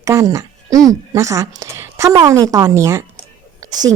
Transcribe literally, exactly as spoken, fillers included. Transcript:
กั้นอะอืมนะคะ ถ้ามองในตอนเนี้ย สิ่ง